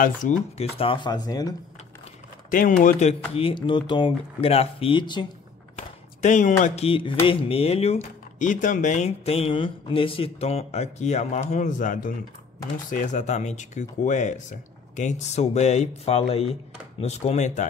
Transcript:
Azul que eu estava fazendo. Tem um outro aqui no tom grafite. Tem um aqui vermelho. E também tem um nesse tom aqui amarronzado. Não sei exatamente que cor é essa. Quem souber aí, fala aí nos comentários.